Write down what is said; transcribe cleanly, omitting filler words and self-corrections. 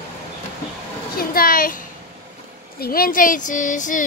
现在里面这一只是。